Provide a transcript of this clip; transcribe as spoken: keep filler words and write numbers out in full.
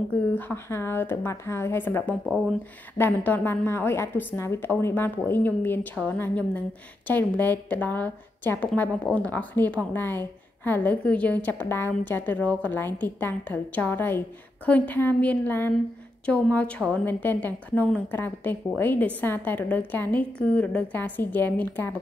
គឺហោះហើរទៅបាត់ហើយ។ ហើយសម្រាប់បងប្អូនដែលមិនទាន់បានមកអី អាចទស្សនាវីដេអូនេះបាន ព្រោះអីខ្ញុំមានច្រើនណាស់ ខ្ញុំនឹងចែករំលែកទៅដល់ចាពុកម៉ែបងប្អូនទាំងអស់គ្នាផងដែរ។ ហើយឥឡូវគឺយើងចាប់ផ្ដើមចាទៅរកកន្លែងទីតាំងត្រូវចតហើយ ឃើញថាមានឡានចូលមកច្រើនមែនទែន ទាំងក្នុងនិងក្រៅប្រទេស ព្រោះអីដោយសារតែរដូវកាលនេះគឺរដូវកាល SEA Games មានការ